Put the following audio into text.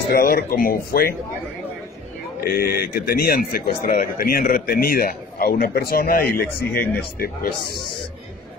Secuestrador como fue, que tenían secuestrada, que tenían retenida a una persona y le exigen pues.